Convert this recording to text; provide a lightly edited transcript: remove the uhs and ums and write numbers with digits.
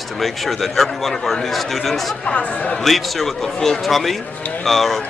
To make sure that every one of our new students leaves here with a full tummy.